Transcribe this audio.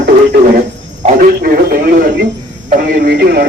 ತಗೊಳ್ತಿದ್ದಾರೆ. ಆದಷ್ಟು ಬೇಗ ಬೆಂಗಳೂರಲ್ಲಿ ತಮಗೆ ಮೀಟಿಂಗ್ ಮಾಡಿ.